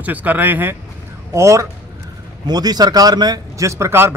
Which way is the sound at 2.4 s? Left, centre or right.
Right.